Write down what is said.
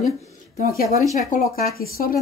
Então, aqui agora a gente vai colocar aqui sobre a